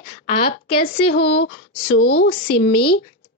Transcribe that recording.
आप कैसे हो? So Simmi.